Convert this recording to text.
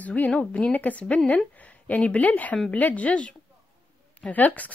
زوينة وبنينه كتبنن، يعني بلا لحم بلا دجاج، غير.